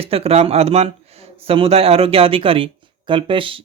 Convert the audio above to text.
राम आदमान, समुदाय आरोग्य अधिकारी कल्पेश.